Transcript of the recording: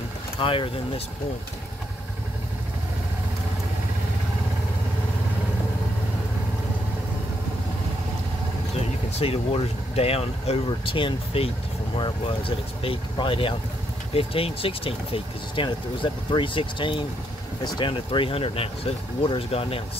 Higher than this point. So you can see the water's down over 10 feet from where it was at its peak, probably down 15, 16 feet, because it's down to, it was up to 316, it's down to 300 now. So the water has gone down.